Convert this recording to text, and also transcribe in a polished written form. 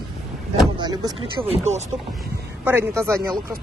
Йдемо далі. Безключовий доступ. Передні та задні.